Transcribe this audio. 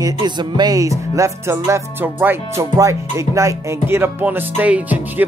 It is a maze, left to left to right to right. Ignite and get up on the stage and give.